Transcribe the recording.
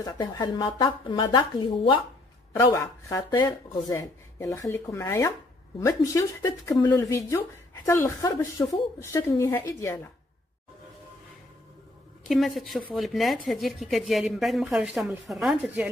تعطيه واحد المذاق اللي هو روعه، خطير، غزال. يلا خليكم معايا وما تمشيوش حتى تكملوا الفيديو حتى الآخر باش تشوفوا الشكل النهائي ديالها. كما تتشوفوا البنات، هذه الكيكه ديالي من بعد ما خرجتها من الفران تجي.